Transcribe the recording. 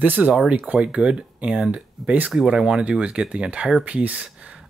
This is already quite good, and basically what I want to do is get the entire piece